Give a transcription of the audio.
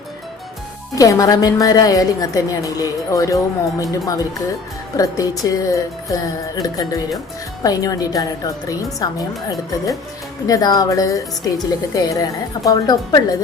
ക്യാമറാമാൻമാരായാലും ഇങ്ങനെ തന്നെയാണല്ലേ, ഓരോ മൊമെൻറ്റും അവർക്ക് പ്രത്യേകിച്ച് എടുക്കേണ്ടി വരും. അപ്പം അതിന് വേണ്ടിയിട്ടാണ് കേട്ടോ അത്രയും സമയം എടുത്തത്. പിന്നെ അതാ അവൾ സ്റ്റേജിലേക്ക് കയറുകയാണ്. അപ്പോൾ അവളുടെ ഒപ്പമുള്ളത്